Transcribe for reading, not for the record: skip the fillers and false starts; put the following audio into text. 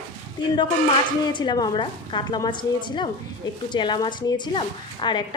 তিন রকম মাছ নিয়েছিলাম আমরা, কাতলা মাছ নিয়েছিলাম, একটু চেলা মাছ নিয়েছিলাম আর একটা।